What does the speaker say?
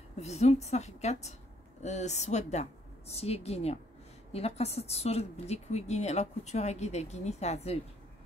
Bdumt taxeggaḍt s wadda, s yagini. Ilaq-as ad tessuriḍ belli wigini, la couture-agi dagini teɛdel.